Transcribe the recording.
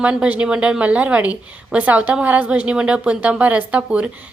भजनी मंडळ मल्हारवाडी व सावता महाराज भजनी मंडळ पुणतांबा रस्तापूर.